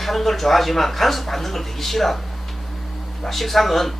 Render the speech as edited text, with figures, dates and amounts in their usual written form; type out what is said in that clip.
하는 걸 좋아하지만 간섭받는 걸 되게 싫어합니다. 식상은.